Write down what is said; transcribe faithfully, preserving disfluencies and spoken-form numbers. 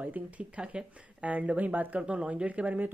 I think ठीक ठाक है। एंड वहीं बात करता हूँ लॉन्च डेट के बारे में।